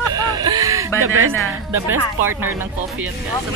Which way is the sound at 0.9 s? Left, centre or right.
Right.